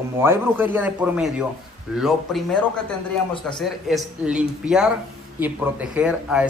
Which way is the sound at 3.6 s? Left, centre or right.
Centre.